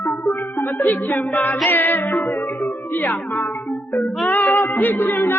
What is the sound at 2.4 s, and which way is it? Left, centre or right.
Music, left.